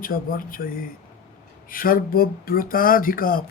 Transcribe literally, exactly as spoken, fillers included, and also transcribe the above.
চ বর্জয়েৎ সর্বব্রতাধিকা।